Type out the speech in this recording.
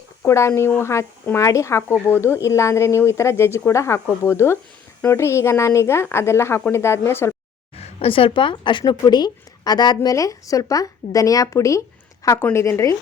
ಕೂಡ ನೀವು ಮಾಡಿ ಹಾಕೋಬೋದು, ಇಲ್ಲಾಂದರೆ ನೀವು ಈ ಥರ ಜಜ್ಜಿ ಕೂಡ ಹಾಕೋಬೋದು. ನೋಡಿರಿ, ಈಗ ನಾನೀಗ ಅದೆಲ್ಲ ಹಾಕೊಂಡಿದ್ದಾದಮೇಲೆ ಒಂದು ಸ್ವಲ್ಪ ಅರಿಶಿನ ಪುಡಿ, ಅದಾದಮೇಲೆ ಸ್ವಲ್ಪ ಧನಿಯಾ ಪುಡಿ ಹಾಕ್ಕೊಂಡಿದ್ದೀನಿ ರೀ.